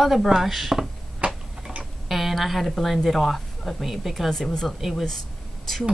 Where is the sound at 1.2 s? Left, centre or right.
Right.